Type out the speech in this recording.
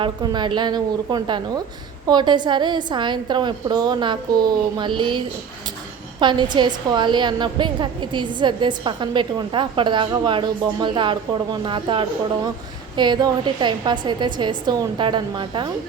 ఆడుకున్నాడులే అని ఊరుకుంటాను. ఒకటేసారి సాయంత్రం ఎప్పుడో నాకు మళ్ళీ పని చేసుకోవాలి అన్నప్పుడు ఇంకా అన్నీ తీసి సర్దేసి పక్కన పెట్టుకుంటా. అప్పటిదాకా వాడు బొమ్మలతో ఆడుకోవడము, నాతో ఆడుకోవడము, ఏదో ఒకటి టైంపాస్ అయితే చేస్తూ ఉంటాడనమాట.